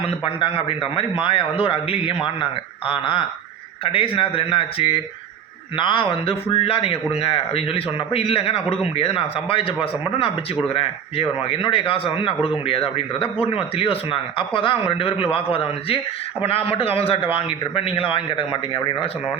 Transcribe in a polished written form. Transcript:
வந்து பண்ணிட்டாங்க அப்படின்ற மாதிரி மாயா வந்து ஒரு அக்லி கேம் ஆடினாங்க. ஆனால் கடைசி நேரத்தில் என்ன ஆச்சு, நான் வந்து ஃபுல்லாக நீங்கள் கொடுங்க அப்படின்னு சொல்லி சொன்னப்போ, இல்லைங்க நான் கொடுக்க முடியாது, நான் சம்பாதிச்ச காசை மட்டும் நான் பிச்சு கொடுக்குறேன் விஜயவர்மாவுக்கு, என்னுடைய காசை வந்து நான் கொடுக்க முடியாது அப்படின்றத பூர்ணிமா தெளிவாக சொன்னாங்க. அப்போ தான் அவங்க ரெண்டு பேருக்குள்ள வாக்குவாதம் வந்துச்சு. அப்போ நான் மட்டும் கமல் சார்ட்ட வாங்கிட்டு இருப்பேன், நீங்களாம் வாங்கி கட்ட மாட்டீங்க அப்படின்ற மாதிரி சொன்ன.